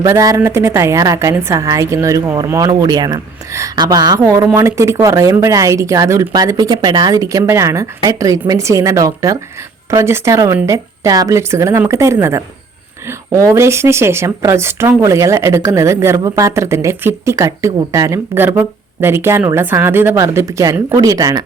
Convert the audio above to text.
ഗർഭധാരണത്തിന് തയ്യാറാക്കാനും സഹായിക്കുന്ന ഒരു ഹോർമോൺ കൂടിയാണ്. അപ്പോൾ ആ ഹോർമോൺ ഇത്തിരി കുറയുമ്പോഴായിരിക്കും, അത് ഉൽപ്പാദിപ്പിക്കപ്പെടാതിരിക്കുമ്പോഴാണ് ട്രീറ്റ്മെൻറ്റ് ചെയ്യുന്ന ഡോക്ടർ പ്രൊജസ്റ്ററോണിൻ്റെ ടാബ്ലറ്റ്സുകൾ നമുക്ക് തരുന്നത്. ഓവുലേഷന് ശേഷം പ്രൊജസ്ട്രോൺ ഗുളികകൾ എടുക്കുന്നത് ഗർഭപാത്രത്തിൻ്റെ ഭിത്തി കട്ടി കൂട്ടാനും ഗർഭം ധരിക്കാനുള്ള സാധ്യത വർദ്ധിപ്പിക്കാനും കൂടിയിട്ടാണ്.